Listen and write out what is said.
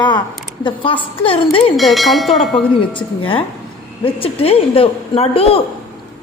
இந்த ஃபஸ்ட்டில் இருந்து இந்த கழுத்தோட பகுதி வச்சுக்கோங்க. வச்சுட்டு இந்த நடு.